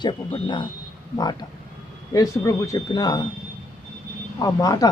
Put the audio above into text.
చెప్పబడిన మాట. యేసు ప్రభు చెప్పిన ఆ మాట.